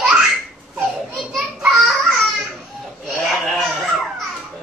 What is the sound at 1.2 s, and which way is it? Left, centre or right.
Children playing, centre.